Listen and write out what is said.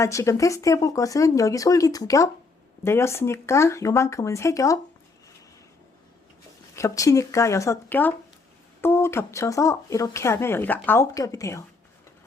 지금 테스트 해볼 것은 여기 솔기 2겹 내렸으니까 요만큼은 3겹, 겹치니까 6겹, 또 겹쳐서 이렇게 하면 여기가 9겹이 돼요.